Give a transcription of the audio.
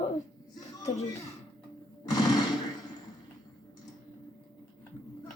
Три.